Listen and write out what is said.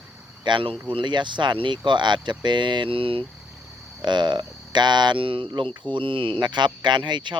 การลงทุนระยะสั้นนี่ก็อาจจะเป็นการลงทุนนะครับ การให้เช่า